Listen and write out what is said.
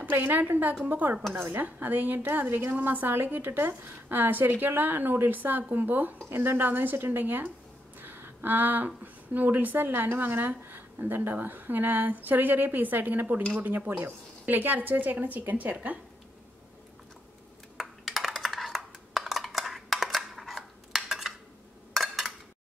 പ്ലെയിനായിട്ട് ഉണ്ടാക്കുമ്പോൾ കുഴപ്പമുണ്ടാവില്ല. അത് കഴിഞ്ഞിട്ട് അതിലേക്ക് നമ്മൾ മസാലയൊക്കെ ഇട്ടിട്ട് ശരിക്കുള്ള നൂഡിൽസ് ആക്കുമ്പോൾ എന്തുണ്ടാവുമെന്ന് വെച്ചിട്ടുണ്ടെങ്കിൽ നൂഡിൽസ് എല്ലാനും അങ്ങനെ എന്തുണ്ടാവുക, അങ്ങനെ ചെറിയ ചെറിയ പീസായിട്ട് ഇങ്ങനെ പൊടിഞ്ഞ് പൊടിഞ്ഞ പോലെയാവും. ഇതിലേക്ക് അരച്ച് വെച്ചേക്കണ ചിക്കൻ ചേർക്കാം.